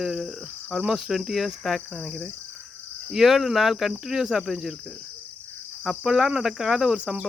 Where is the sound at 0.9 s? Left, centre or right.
Centre.